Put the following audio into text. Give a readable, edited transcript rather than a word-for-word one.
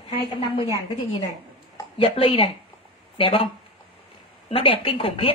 250 ngàn các chị nhìn này. Dập ly này. Đẹp không? Nó đẹp kinh khủng khiếp.